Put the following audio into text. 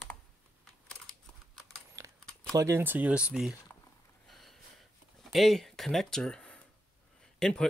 Plug into USB A connector input.